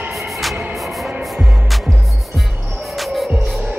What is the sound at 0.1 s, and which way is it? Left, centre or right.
Music, centre.